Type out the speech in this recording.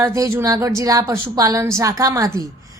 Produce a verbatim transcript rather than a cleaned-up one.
અર્થે જૂનાગઢ જિલ્લા પશુપાલન શાખામાંથી.